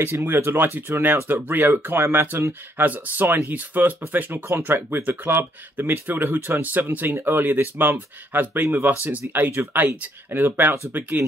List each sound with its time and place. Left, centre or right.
0.0 s speech: right
2.8 s speech: right